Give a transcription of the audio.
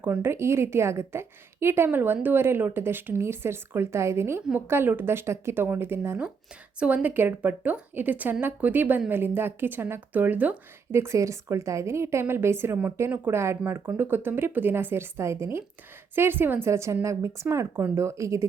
ಮಾಡಿಕೊಂಡ್ರೆ ಈ ರೀತಿ ಆಗುತ್ತೆ. ಈ ಟೈಮಲ್ಲಿ 1.5 ಲೋಟದಷ್ಟು ನೀರು ಸೇರಿಸ್ಕೊಳ್ತಾ ಇದ್ದೀನಿ. 3/4 ಲೋಟದಷ್ಟು ಅಕ್ಕಿ ತೊಗೊಂಡಿದ್ದೀನಿ ನಾನು. ಸೊ 1ಕ್ಕೆ 2 ಪಟ್ಟು. ಇದು ಚೆನ್ನಾಗಿ ಕುದಿ ಬಂದ ಮೇಲಿಂದ ಅಕ್ಕಿ ಚೆನ್ನಾಗಿ ತೊಳೆದು ಇದಕ್ಕೆ ಸೇರಿಸ್ಕೊಳ್ತಾ ಇದ್ದೀನಿ. ಈ ಟೈಮಲ್ಲಿ ಬೇಯಿಸಿರೋ ಮೊಟ್ಟೆನೂ ಕೂಡ ಆ್ಯಡ್ ಮಾಡಿಕೊಂಡು ಕೊತ್ತಂಬರಿ ಪುದೀನ ಸೇರಿಸ್ತಾ ಇದ್ದೀನಿ. ಸೇರಿಸಿ ಒಂದು ಸಲ ಚೆನ್ನಾಗಿ ಮಿಕ್ಸ್ ಮಾಡಿಕೊಂಡು ಈಗ ಇದಕ್ಕೆ.